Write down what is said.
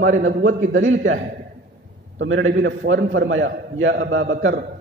तुम्हारी नबूवत की दलील क्या है? तो मेरे नबी ने फ़ौरन फरमाया, या अबा बकर।